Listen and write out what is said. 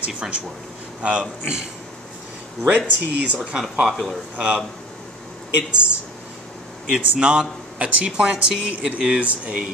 French word. Red teas are kind of popular. It's not a tea plant tea. It is a